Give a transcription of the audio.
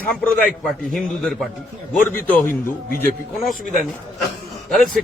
সাম্প্রদায়িক পার্টি, হিন্দুদের পার্টি, গর্বিত হিন্দু বিজেপি, কোনো অসুবিধা নেই। তাহলে।